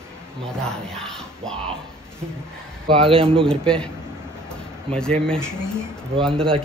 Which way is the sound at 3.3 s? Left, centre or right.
Centre.